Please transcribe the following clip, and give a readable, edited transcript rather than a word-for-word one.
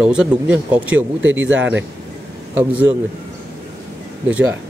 Đấu rất đúng nhá, có chiều mũi tên đi ra này, âm dương này, được chưa ạ?